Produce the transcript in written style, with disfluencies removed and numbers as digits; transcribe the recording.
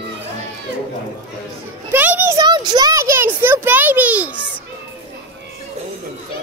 Babies are dragons! They're babies!